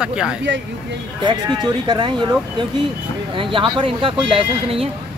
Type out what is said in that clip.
क्या है? टैक्स की चोरी कर रहे हैं ये लोग, क्योंकि यहाँ पर इनका कोई लाइसेंस नहीं है।